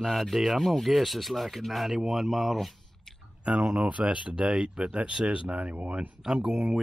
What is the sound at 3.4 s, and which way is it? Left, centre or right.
Speech, centre.